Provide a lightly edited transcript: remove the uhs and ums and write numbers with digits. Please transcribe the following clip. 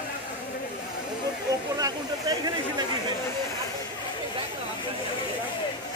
ওপর আগুনটা তো এখানে।